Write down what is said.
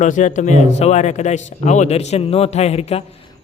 છે. તમે સવારે કદાચ આવો, દર્શન ન થાય હરખા.